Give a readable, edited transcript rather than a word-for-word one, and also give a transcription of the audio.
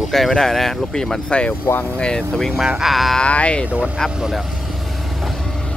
อยู่ใกล้ไม่ได้นะลูกพี่มันไส้ควางไอ้สวิงมาอายโดนอัพหมดแล้ว